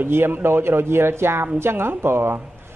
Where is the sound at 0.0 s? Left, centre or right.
Right.